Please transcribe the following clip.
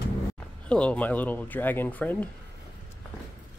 Hello, my little dragon friend.